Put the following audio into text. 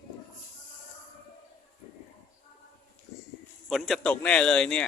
ฝนจะตกแน่เลยเนี่ย